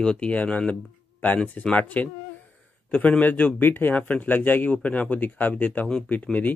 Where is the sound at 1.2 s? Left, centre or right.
Left.